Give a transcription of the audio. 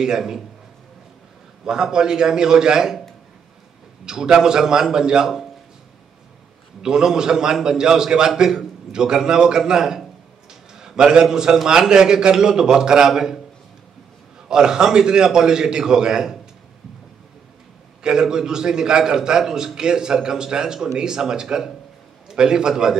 Polygamy, वहां polygamy हो जाए, झूठा मुसलमान बन जाओ, दोनों मुसलमान बन जाओ, उसके बाद फिर जो करना वो करना है। मगर अगर मुसलमान रह के कर लो तो बहुत खराब है। और हम इतने अपोलोजेटिक हो गए हैं कि अगर कोई दूसरे निकाह करता है तो उसके सरकमस्टेंस को नहीं समझकर पहले ही फतवा दे।